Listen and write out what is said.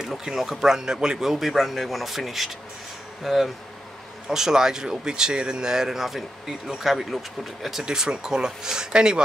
Looking like a brand new, well, it will be brand new when I've finished. I shall age little bits here and there and have it look how it looks, but it's a different colour. Anyway.